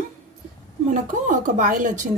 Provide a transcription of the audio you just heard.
మనకు ఒక బాయిల్ వచ్చింది.